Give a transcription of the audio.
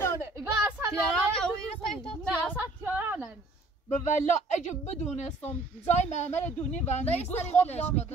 اصلا نه اصلا تیارانه. به والله اگه بدونستم جای معمل دونی و میگو خب یا.